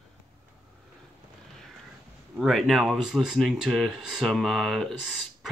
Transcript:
Right now, I was listening to some